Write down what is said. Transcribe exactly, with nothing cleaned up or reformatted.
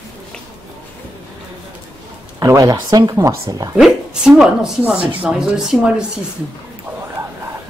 Alors elle a cinq mois celle-là. Oui, six mois, non, six mois Six maintenant. Ils ont six mois le six. Oh là là.